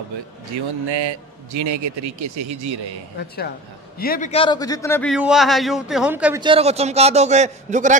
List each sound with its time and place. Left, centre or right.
0.8 s a man's voice: right
3.2 s a man's voice: left; by 8.0 s centre